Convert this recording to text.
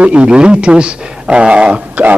elitist